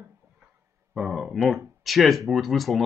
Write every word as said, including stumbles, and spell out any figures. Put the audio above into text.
Но часть будет выслана.